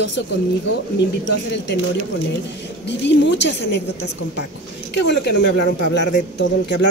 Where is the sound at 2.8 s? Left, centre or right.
Left.